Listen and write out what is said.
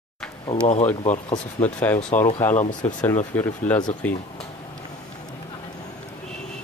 الله أكبر، قصف مدفعي وصاروخي على مصيف سلمى في ريف اللاذقية.